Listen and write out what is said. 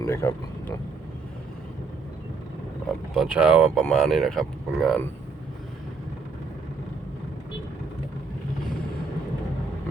นี่ครับ ตอนเช้าประมาณนี้นะครับคนงาน